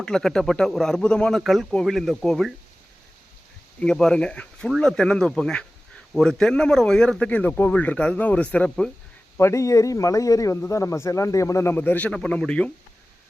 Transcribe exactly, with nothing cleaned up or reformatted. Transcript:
கட்டப்பட்ட ஒரு அற்புதமான கல் கோவில் இந்த கோவில். இங்கே பாருங்கள், ஃபுல்லாக தென்னந்தோப்புங்க. ஒரு தென்னை மரம் உயரத்துக்கு இந்த கோவில் இருக்குது. அதுதான் ஒரு சிறப்பு. படியேறி மலையேறி வந்து தான் நம்ம செல்லாண்டியம்மனை நம்ம தரிசனம் பண்ண முடியும்.